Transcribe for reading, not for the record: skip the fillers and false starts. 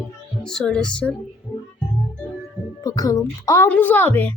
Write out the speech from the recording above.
Söylesin. Bakalım. Aa, Muz abi.